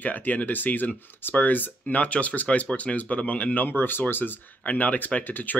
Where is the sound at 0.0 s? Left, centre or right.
Left.